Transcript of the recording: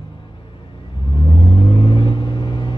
(no speech)